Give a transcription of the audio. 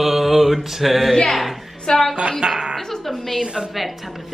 Yeah. So I got you this. This was the main event type of thing.